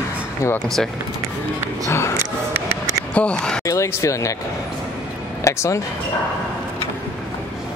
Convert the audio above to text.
You're welcome, sir. Oh, your legs feeling, Nick? Excellent.